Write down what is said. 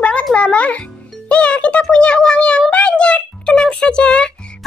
Banget, Mama. Iya, kita punya uang yang banyak. Tenang saja.